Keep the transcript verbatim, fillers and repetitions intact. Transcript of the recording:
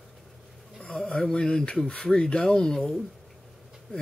I went into free download.